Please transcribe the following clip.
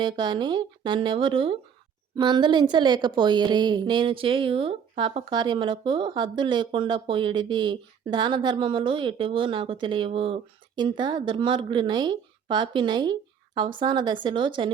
కాని నన్నెవరు మందలించలేకపోయిరి. నేను చేయు పాపకార్యములకు హద్దు లేకుండా పోయెడిది. దానధర్మములు ఎటివో నాకు తెలియవు. ఇంత దుర్మార్గుడినై పాపినై అవసాన దశలో.